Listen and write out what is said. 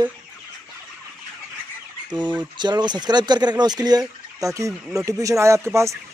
तो चैनल को सब्सक्राइब करके रखना उसके लिए, ताकि नोटिफिकेशन आए आपके पास।